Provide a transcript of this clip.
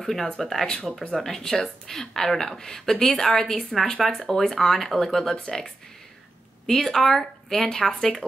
Who knows what the actual percentage is? I don't know. But these are the Smashbox AlwaysOn Liquid Lipsticks. These are fantastic.